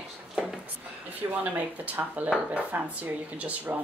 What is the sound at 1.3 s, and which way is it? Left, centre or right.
A woman's voice, right.